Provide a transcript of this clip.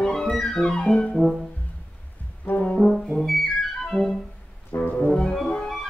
(no speech)